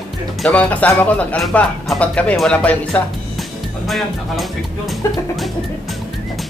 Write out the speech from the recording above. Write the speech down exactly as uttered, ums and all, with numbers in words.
Sa mga kasama ko, nag-alba. Apat kami, wala pa yung isa. Ano ba yan? Akala ko picture.